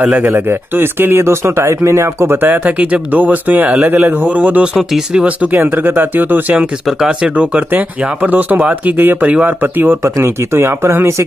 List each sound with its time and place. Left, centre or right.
0.2 s speech: right
2.3 s speech: right
4.7 s speech: centre
5.5 s speech: right
6.9 s speech: centre; by 9.9 s right
10.0 s speech: right